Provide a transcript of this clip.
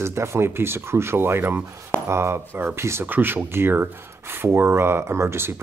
Is definitely a piece of crucial item or a piece of crucial gear for emergency.